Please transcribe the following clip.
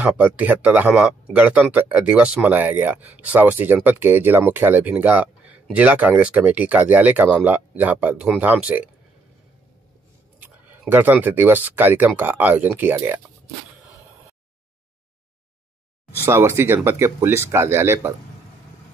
पर 73वां गणतंत्र दिवस मनाया गया। श्रावस्ती जनपद के जिला मुख्यालय भिनगा जिला कांग्रेस कमेटी कार्यालय का मामला, जहां पर धूमधाम से गणतंत्र दिवस कार्यक्रम का आयोजन किया गया। श्रावस्ती जनपद के पुलिस कार्यालय पर।